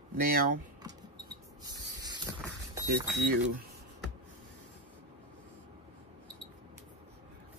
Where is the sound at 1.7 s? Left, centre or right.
Centre.